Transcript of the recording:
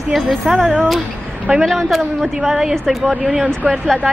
Días de sábado. Hoy me he levantado muy motivada y estoy por Union Square, Flatiron.